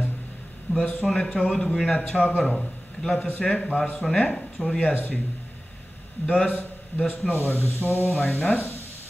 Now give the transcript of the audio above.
214 ગુણ્યા 6 કરો, કેટલા થશે? 1284. 10, 10નો વર્ગ 100 માઇનસ.